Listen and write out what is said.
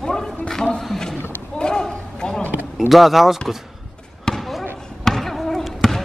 За, 5 секунд.